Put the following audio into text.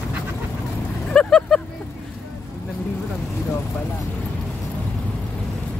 Tignan mo nang ginawa pala.